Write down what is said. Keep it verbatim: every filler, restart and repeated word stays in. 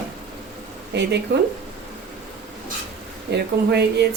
এই দেখুন, এরকম হয়ে গিয়েছে।